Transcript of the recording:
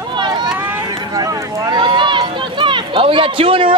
Oh, we got two in a row.